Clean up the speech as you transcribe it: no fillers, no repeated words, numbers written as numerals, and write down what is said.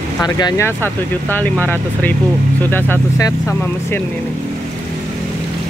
Harganya 1.500.000, sudah satu set sama mesin ini.